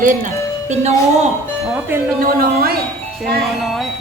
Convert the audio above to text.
เล่นน่ะปิโน อ๋อเป็น ปิโนน้อย เปียโนน้อย